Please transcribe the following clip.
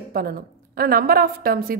பண்ணணும். ஆனால் number of terms.